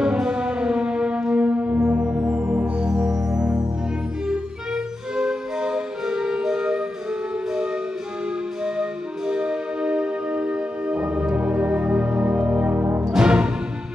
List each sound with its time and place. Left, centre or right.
0.0 s music: right
3.1 s music: centre
8.6 s music: centre